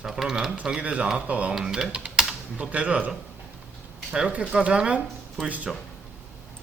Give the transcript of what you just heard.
자, 그러면 정의되지 않았다고 나오는데 import 해줘야죠. 자, 이렇게까지 하면 보이시죠?